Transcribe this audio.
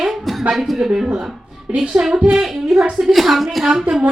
বাড়ি থেকে বের হলাম। রিক্সায় উঠে ইউনিভার্সিটির সামনে নামতে।